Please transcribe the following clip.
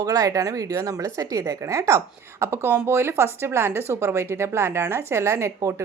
ായിട്ടാണ് video നമ്മൾ set ചെയ്തേക്കണേ കേട്ടോ. അപ്പോൾ കോംബോയിൽ first plant super വൈറ്റിന്റെ plant ആണ്. ചില നെറ്റ്.